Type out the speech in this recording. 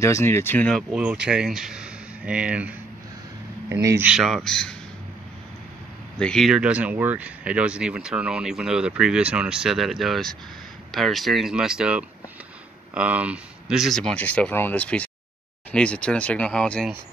It does need a tune-up, oil change, and it needs shocks. The heater doesn't work. It doesn't even turn on, even though the previous owner said that it does. Power steering's messed up. There's just a bunch of stuff wrong with this piece. It needs a turn signal housing.